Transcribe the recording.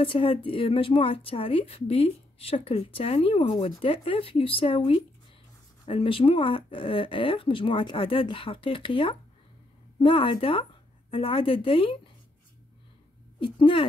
هذه مجموعة التعريف بشكل ثاني، وهو DF يساوي المجموعة R، مجموعة الأعداد الحقيقية، ما عدا العددين 2.